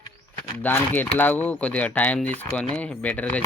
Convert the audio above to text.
దానికి ఎట్లాగూ కొద్దిగా టైం తీసుకొని బెటర్గా.